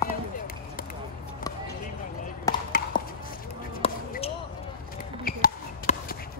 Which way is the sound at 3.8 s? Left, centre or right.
Centre.